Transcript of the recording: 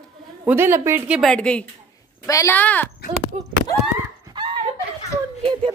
उधर लपेट के बैठ गई। बेला।